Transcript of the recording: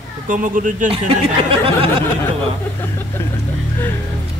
Huwag kang magulo dyan, siya na. Dito ba?